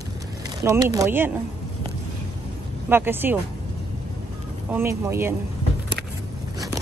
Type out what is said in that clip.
Lo mismo llenan. Va que sí, o mismo llenan.